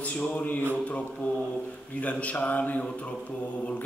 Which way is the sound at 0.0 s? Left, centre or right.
Left.